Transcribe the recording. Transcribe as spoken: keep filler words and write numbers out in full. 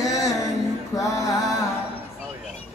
And you cry.